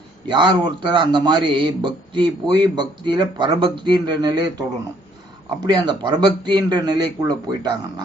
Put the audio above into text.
யார் ஒருத்தர் அந்த மாதிரி பக்தி போய் பக்தியில் பரபக்தின்ற நிலையை தொடணும். அப்படி அந்த பரபக்தின்ற நிலைக்குள்ளே போயிட்டாங்கன்னா.